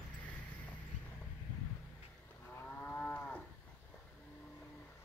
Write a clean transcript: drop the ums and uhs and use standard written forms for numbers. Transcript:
(no speech)